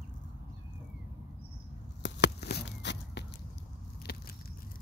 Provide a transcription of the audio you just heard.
(no speech)